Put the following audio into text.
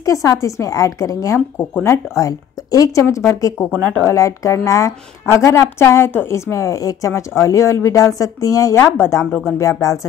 इसके साथ इसमें ऐड करेंगे हम कोकोनट ऑयल। तो 1 चम्मच भर के coconut oil add करना है। अगर आप चाहें तो इसमें 1 चम्मच ऑलिव ऑयल भी डाल सकती हैं या बादाम रोगन भी आप डाल सकती हैं।